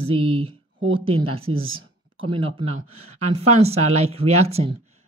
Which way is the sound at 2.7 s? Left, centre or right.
Right.